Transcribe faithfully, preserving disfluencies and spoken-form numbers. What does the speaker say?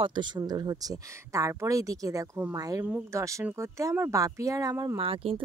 কত সুন্দর হচ্ছে। তারপরে এইদিকে দেখো মায়ের মুখ দর্শন করতে আমার বাপি আর আমার মা কিন্তু।